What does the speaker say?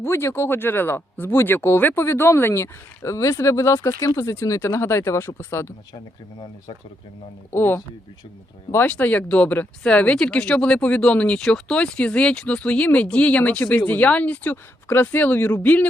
Будь-якого джерела, з будь-якого. Ви повідомлені. Ви себе, будь ласка, з ким позиціонуєте? Нагадайте вашу посаду. Начальник кримінального сектору кримінальної О, поліції Більчук Дмитро Іванович. Бачите, як добре. Все, ви тільки що були повідомлені, що хтось фізично своїми Тобто діями чи Красилові. бездіяльністю в Красилові рубільнику.